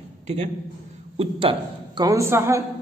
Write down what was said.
ठीक है, उत्तर कौन सा है?